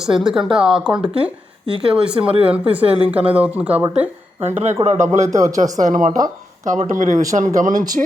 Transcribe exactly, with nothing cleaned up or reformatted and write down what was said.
ఎందుకంటే ఆ అకౌంట్కి ఈకేవైసీ మరియు ఎన్పిసిఐ లింక్ అనేది అవుతుంది కాబట్టి వెంటనే కూడా డబ్బులు అయితే వచ్చేస్తాయన్నమాట. కాబట్టి మీరు ఈ విషయాన్ని గమనించి.